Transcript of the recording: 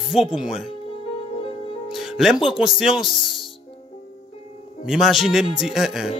Pou mwen. Lè m pran konsyans, m imajine m di en en.